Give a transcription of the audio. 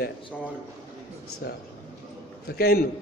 السلام عليكم. فكأنه.